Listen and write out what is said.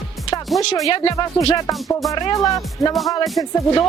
Так, ну що, я для вас уже там поварила, намагалася все будувати.